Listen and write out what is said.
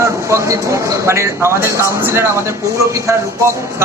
রূপক জেঠু, মানে আমাদের কাউন্সিলর, আমাদের পৌরপিতার রূপক।